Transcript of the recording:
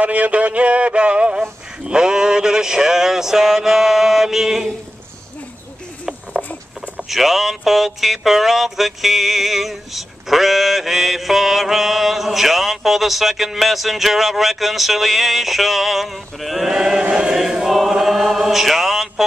Do nieba, módl się za nami. John Paul, keeper of the keys, pray for us. John Paul II, messenger of reconciliation, pray for us. John Paul.